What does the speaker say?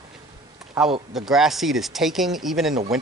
How the grass seed is taking even in the winter.